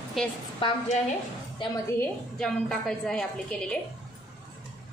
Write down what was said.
हे पाक जे आहे त्यामध्ये हे जामून टाकायचं आहे आपले केलेले.